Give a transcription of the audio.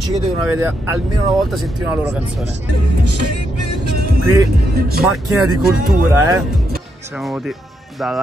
Ci credo che non avete almeno una volta sentito una loro canzone. Qui macchina di cultura, eh. Siamo venuti dalla